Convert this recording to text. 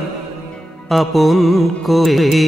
আপন করে।